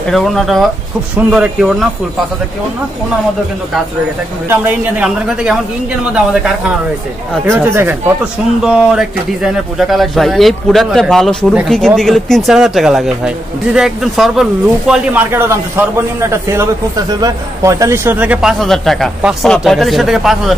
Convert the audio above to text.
এটা ওড়নাটা খুব সুন্দর একটি ওড়না, ফুল 5 হাত একটি ওড়না। ওড়নার মধ্যে কিন্তু কাজ রয়ে গেছে একদম। আমরা ইন্ডিয়ান থেকে আমদানি করে থাকি, এমনকি ইন্ডিয়ার মধ্যে আমাদের কারখানা রয়েছে। এটা হচ্ছে দেখেন কত সুন্দর একটি ডিজাইনের পূজা কালেকশন। ভাই এই প্রোডাক্টটা ভালো শোরুম কি কিনতে গেলে 3-4 হাজার টাকা লাগে ভাই। যদি একদম সর্ব লো কোয়ালিটি মার্কেটও দাম সর্বনিম্ন একটা সেল হবে, খুচরা সেল হবে 4500 থেকে 5000 টাকা। 5000 টাকা। 4500 থেকে 5000।